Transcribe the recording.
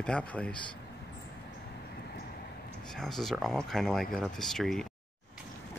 At that place. These houses are all kind of like that up the street.